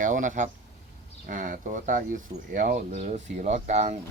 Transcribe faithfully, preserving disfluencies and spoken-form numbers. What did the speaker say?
L นะครับ อ่าโตโยต้าอีซูซุ L หรือสี่ล้อกลาง